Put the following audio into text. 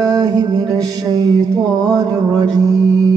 من الشيطان الرجيم.